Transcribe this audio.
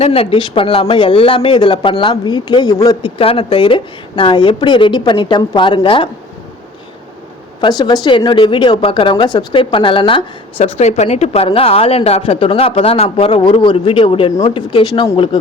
என்னென்ன டிஷ் பண்ணலாமோ எல்லாமே இதில் பண்ணலாம். வீட்டிலே இவ்வளோ திக்கான தயிர் நான் எப்படி ரெடி பண்ணிட்டேன்னு பாருங்கள். ஃபஸ்ட்டு என்னுடைய வீடியோ பார்க்குறவங்க சப்ஸ்கிரைப் பண்ணலைன்னா சப்ஸ்கிரைப் பண்ணிவிட்டு பாருங்கள். All and option தொடுங்க. அப்போ தான் நான் போடுற ஒரு ஒரு வீடியோவுடைய நோட்டிஃபிகேஷனும் உங்களுக்கு.